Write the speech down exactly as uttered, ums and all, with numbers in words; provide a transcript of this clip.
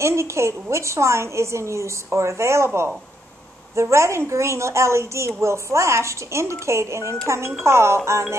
Indicate which line is in use or available. The red and green L E D will flash to indicate an incoming call on that.